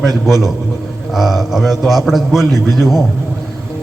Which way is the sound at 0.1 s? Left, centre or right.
Right.